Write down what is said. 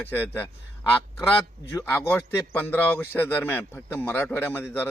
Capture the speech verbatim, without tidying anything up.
लक्षात घ्यायचं. अकरा जु ऑगस्ट ते पंधरा ऑगस्टच्या दरम्यान फक्त मराठवाड्यामध्ये जरा.